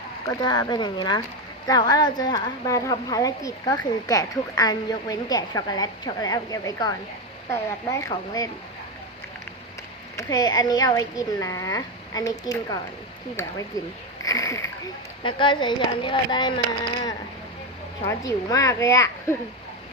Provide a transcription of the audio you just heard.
ก็จะเป็นอย่างนี้นะ แต่ว่าเราจะมาทำภารกิจก็คือแกะทุกอันยกเว้นแกะช็อกโกแลต ช็อกโกแลตเอาเก็บไว้ก่อน แต่อยากได้ของเล่น โอเค อันนี้เอาไว้กินนะ อันนี้กินก่อน ที่เหลือไว้กิน แล้วก็ใช้ช้อนที่เราได้มา ช้อนจิ๋วมากเลยอะ